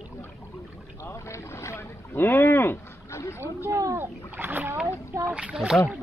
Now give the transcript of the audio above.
Ata.